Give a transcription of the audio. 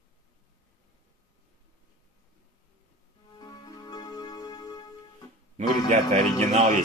Ну, ребята, оригинал есть.